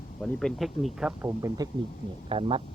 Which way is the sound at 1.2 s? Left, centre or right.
Centre.